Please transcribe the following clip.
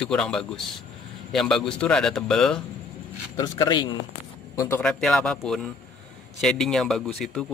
Itu kurang bagus. Yang bagus tuh rada tebel, terus kering. Untuk reptil apapun, shedding yang bagus itu.